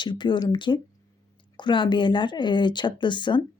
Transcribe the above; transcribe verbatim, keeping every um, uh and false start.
Çırpıyorum ki kurabiyeler e, çatlasın.